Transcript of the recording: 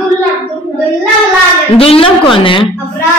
दुर्लभ कौन है?